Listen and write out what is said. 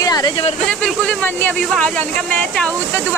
मुझे बिल्कुल भी मन नहीं अभी बाहर जाने का। मैं चाहूँ तो।